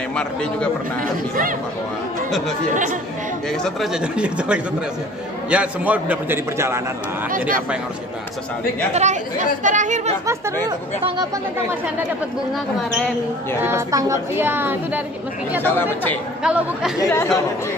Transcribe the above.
Neymar dia juga pernah bilang bahwa ya stres ya, jadi lagi stres ya. Ya semua udah menjadi perjalanan lah. Jadi apa yang harus kita sesali ya. Terakhir Mas, terus tanggapan tentang Marshanda dapat bunga kemarin. Ya. Tanggap ya itu dari Mas Kiki atau mungkin kalau bukan dari.